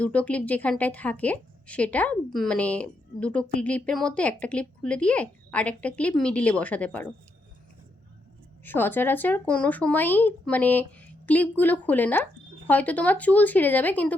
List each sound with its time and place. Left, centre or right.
0.0 s speech: centre
8.6 s speech: centre